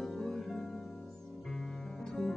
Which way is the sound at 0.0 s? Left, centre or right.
Centre.